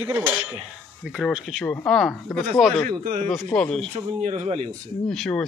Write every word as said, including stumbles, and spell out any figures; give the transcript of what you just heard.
Закрывашка. Закрывашка чего? А, когда, когда складываешь, сложил, когда, когда складываешь. Чтобы он не развалился. Ничего.